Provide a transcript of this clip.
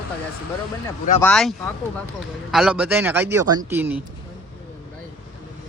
જશે, બરોબર ને ભૂરાભાઈ? પાકો પાકો ભાઈ. હાલો, બધાને કહી દો કન્ટિન્યુ. ભાઈ.